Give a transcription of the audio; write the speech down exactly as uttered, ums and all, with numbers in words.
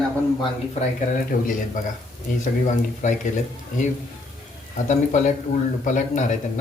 आपण वांगी फ्राय करायला ठेवलेली आहेत बघा, ही सगळी वांगी फ्राय केलेत. हे आता मी पलट उल पलटणार आहे त्यांना.